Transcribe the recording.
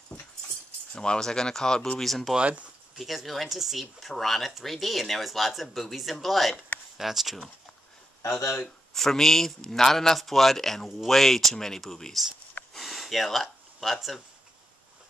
And why was I going to call it Boobies and Blood? Because we went to see Piranha 3D and there was lots of boobies and blood. That's true. Although, For me, not enough blood and way too many boobies. Yeah, lots of.